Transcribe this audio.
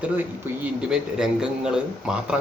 ഇപ്പോൾ ഈ ഇൻറ്റിമേറ്റ് രംഗങ്ങൾ മാത്രം.